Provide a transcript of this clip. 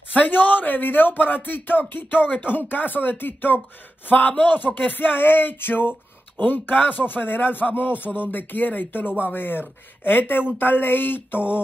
Señores, video para TikTok, TikTok. Esto es un caso de TikTok famoso que se ha hecho. Un caso federal famoso donde quiera y usted lo va a ver. Este es un tal Leito.